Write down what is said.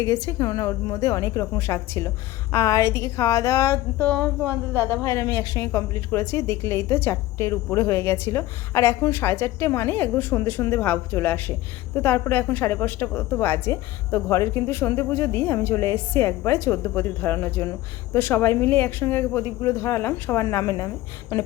লেগেছে, কেননা ওর মধ্যে অনেক রকম শাক ছিল। আর এদিকে খাওয়া দাওয়া তো তোমাদের দাদা ভাইয়ের আমি একসঙ্গে কমপ্লিট করেছি, দেখলেই তো 4টের উপরে হয়ে গেছিলো। আর এখন 4:30 মানে একদম সন্ধে সন্ধে ভাব চলে আসে। তো তারপরে এখন 5:30 তো বাজে। তো ঘরের কিন্তু সন্ধে পুজো দিয়ে আমি চলে এসেছি একবারে 14 প্রদীপ ধরানোর জন্য। তো সবাই মিলে একসঙ্গে আগে প্রদীপগুলো ধরালাম সবার নামে নামে, মানে।